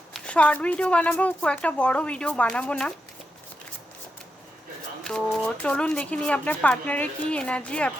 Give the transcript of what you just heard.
Short video বানাবো, খুব একটা বড় ভিডিও বানাবো না। তো চলুন দেখে নিই আপনার পার্টনারের কী এনার্জি।